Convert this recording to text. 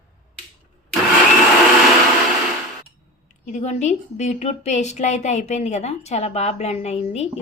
ఇదిగోండి, బీట్రూట్ పేస్ట్లో అయితే అయిపోయింది కదా, చాలా బాగా బ్లెండ్ అయింది.